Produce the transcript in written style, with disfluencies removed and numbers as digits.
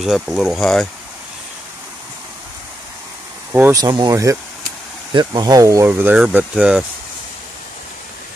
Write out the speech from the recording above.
Up a little high. Of course, I'm going to hit my hole over there, but.